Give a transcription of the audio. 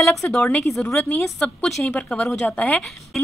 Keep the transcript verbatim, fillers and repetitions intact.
अलग से दौड़ने की ज़रूरत नहीं है, सब कुछ यहीं पर कवर हो जाता है।